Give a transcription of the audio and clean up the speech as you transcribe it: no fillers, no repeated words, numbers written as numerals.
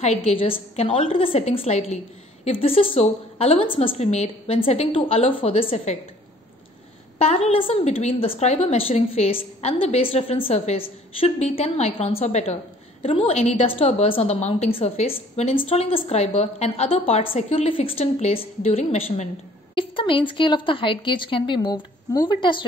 Height gauges can alter the setting slightly. If this is so, allowance must be made when setting to allow for this effect. Parallelism between the scriber measuring face and the base reference surface should be 10 microns or better. Remove any dust or burrs on the mounting surface when installing the scriber and other parts securely fixed in place during measurement. If the main scale of the height gauge can be moved, move it as